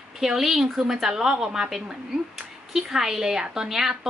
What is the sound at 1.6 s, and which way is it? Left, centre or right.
A woman's voice, centre.